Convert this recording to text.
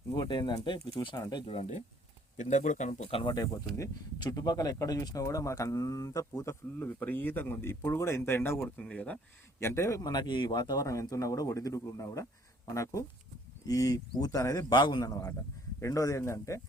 ఇంకోటి ఏంటంటే ఇప్పుడు చూసినారంటే చూడండి, కింద కూడా కన్వర్ట్ అయిపోతుంది. చుట్టుపక్కల ఎక్కడ చూసినా కూడా మనకు అంత పూత ఫుల్ విపరీతంగా ఉంది. ఇప్పుడు కూడా ఇంత ఎండ కొడుతుంది కదా, అంటే మనకి వాతావరణం ఎంత ఉన్నా కూడా ఒడిదుడుకులు ఉన్నా కూడా మనకు ఈ పూత అనేది బాగుందన్నమాట. రెండోది ఏంటంటే